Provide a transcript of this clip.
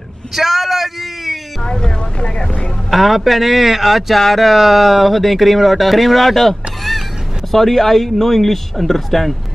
चलो जी। हाँ भैने, आ चार ओह दे cream rot, cream rot. Sorry, I no English understand.